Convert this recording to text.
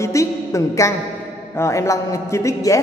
Chi tiết từng căn, em Long chi tiết giá.